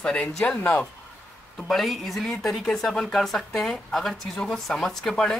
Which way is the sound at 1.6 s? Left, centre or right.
Centre.